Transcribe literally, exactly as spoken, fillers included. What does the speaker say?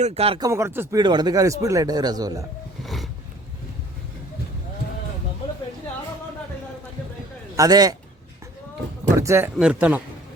കറക്കുമ്പോൾ കുറച്ച് സ്പീഡ് വേണം. ഇത് സ്പീഡിലായിട്ട് രസമല്ല. അതെ, കുറച്ച് നിർത്തണം.